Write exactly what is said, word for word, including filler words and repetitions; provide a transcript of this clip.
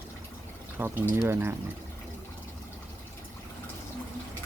เข้าตรงนี้ด้วยนะฮะ